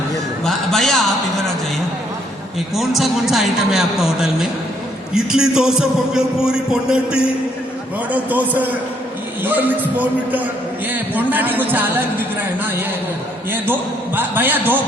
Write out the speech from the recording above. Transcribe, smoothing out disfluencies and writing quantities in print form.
भैया, आप इधर आ जाइए। ये कौन सा आइटम है आपका होटल में? Idli, dosa, pongal, puri, pondati, vada, dosa, Horlicks, Bournvita. ये पोंडाटी कुछ अलग दिख रहा है ना। ये दो भैया, दो।